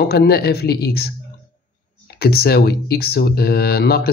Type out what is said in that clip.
Donc عندنا f ل x كتساوي x ناقص.